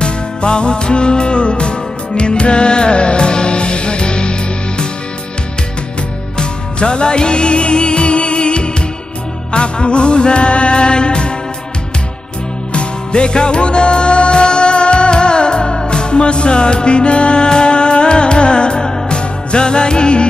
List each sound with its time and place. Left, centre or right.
0.0 s music: left
6.3 s music: left
12.7 s music: left